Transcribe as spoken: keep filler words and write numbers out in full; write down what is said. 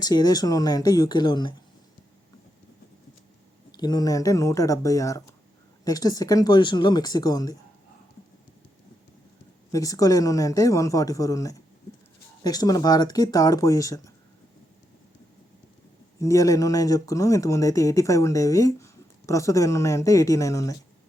ఏ దేశంలో ఉన్నాయంటే యూకేలో ఉన్నాయి. ఎన్ని ఉన్నాయంటే నూట డెబ్బై ఆరు. నెక్స్ట్ సెకండ్ పొజిషన్లో మెక్సికో ఉంది. మెక్సికోలో ఎన్ని ఉన్నాయంటే one forty four ఉన్నాయి. నెక్స్ట్ మన భారత్కి థర్డ్ పొజిషన్. ఇండియాలో ఎన్ని ఉన్నాయని చెప్పుకున్నాం ఇంతకుముందు అయితే ఎయిటీ ఫైవ్ ఉండేవి, ప్రస్తుతం ఎన్ని ఉన్నాయంటే ఎయిటీ నైన్ ఉన్నాయి.